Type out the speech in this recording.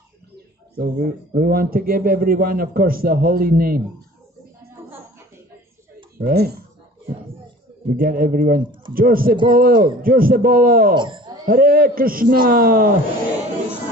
So we want to give everyone, of course, the holy name. Right? We get everyone, Jorse Bolo, Jorse Bolo, Hare Krishna.